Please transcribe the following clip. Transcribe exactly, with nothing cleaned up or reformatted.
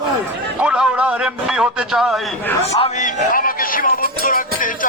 কুলাউড়ার MP হতে চাই। আমি আমাকে সীমাবদ্ধ রাখতে চাই।